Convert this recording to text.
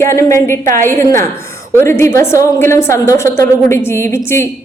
വേണ്ടിയിട്ടായിരുന്ന ഒരു ദിവസമെങ്കിലും സന്തോഷത്തോടു കൂടി ജീവിച്ച്.